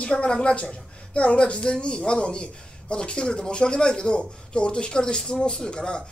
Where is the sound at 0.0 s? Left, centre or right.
Left.